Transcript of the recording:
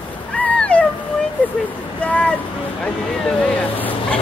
Ai, é muita quantidade. Faz de mim também, é.